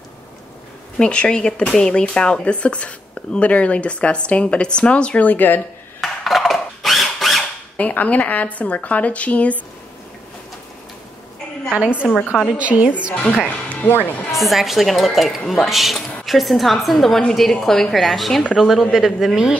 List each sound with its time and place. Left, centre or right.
0.9 s speech: left
5.2 s a woman's voice: left
5.9 s a sound: centre
7.7 s speech: left
11.7 s a woman's voice: centre
13.1 s speech: left
13.8 s a woman's voice: left
14.3 s a woman's voice: centre